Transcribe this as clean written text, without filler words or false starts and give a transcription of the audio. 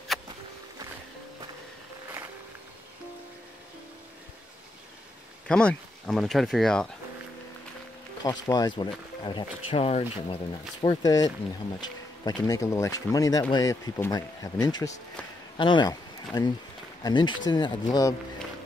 Come on. I'm going to try to figure out cost-wise what I would have to charge and whether or not it's worth it and how much, if I can make a little extra money that way, if people might have an interest. I don't know. I'm interested in it. I'd love